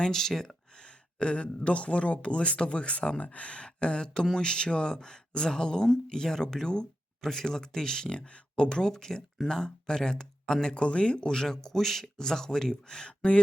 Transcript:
Менші до хвороб листових саме, тому що загалом я роблю профілактичні обробки наперед, а не коли уже кущ захворів. Ну,